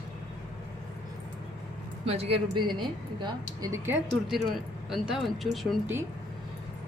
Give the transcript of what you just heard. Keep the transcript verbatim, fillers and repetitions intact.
ಮಜ್ಜಿಗೆ ರುಬ್ಬಿದ್ದೀನಿ. ಈಗ ಇದಕ್ಕೆ ತುರಿದಿರುವಂಥ ಒಂಚೂರು ಶುಂಠಿ.